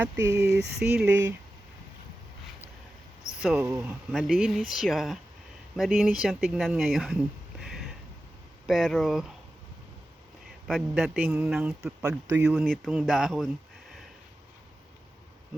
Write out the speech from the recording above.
Kamatis, sili. So, malinis siya. Malinis siyang tignan ngayon. Pero, pagdating ng pagtuyo nitong dahon,